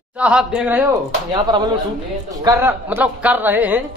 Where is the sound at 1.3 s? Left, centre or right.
Centre.